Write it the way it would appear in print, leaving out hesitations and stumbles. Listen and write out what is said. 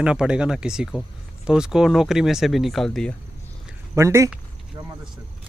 देना पड़ेगा ना किसी को, तो उसको नौकरी में से भी निकाल दिया। बंटी।